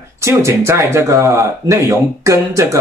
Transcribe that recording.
究竟在这个内容跟这个。